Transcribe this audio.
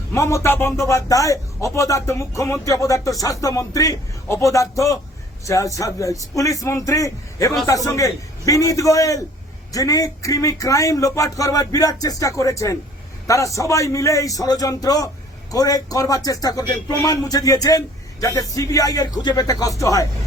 মমতা বন্দ্যোপাধ্যায় অপদার্থ মুখ্যমন্ত্রী, অপদার্থ স্বাস্থ্যমন্ত্রী, অপদার্থ পুলিশ মন্ত্রী এবং তার সঙ্গে বিনীত গোয়েল, যিনি ক্রাইম লোপাট করবার বিরাট চেষ্টা করেছেন, তারা সবাই মিলে এই ষড়যন্ত্র করবার চেষ্টা করছেন, প্রমাণ মুছে দিয়েছেন যাতে সিবিআই এর খুঁজে পেতে কষ্ট হয়।